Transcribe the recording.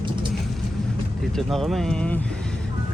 Dito na kami.